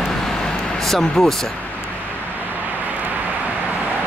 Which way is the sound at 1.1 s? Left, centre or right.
Centre.